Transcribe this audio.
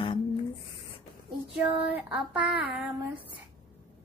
Enjoy our palms.